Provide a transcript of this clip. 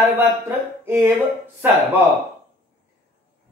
सर्वत्र एव सर्व।